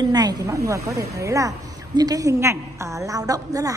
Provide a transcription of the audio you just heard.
Này thì mọi người có thể thấy là những cái hình ảnh lao động rất là.